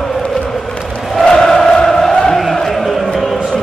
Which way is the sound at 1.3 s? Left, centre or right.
Centre.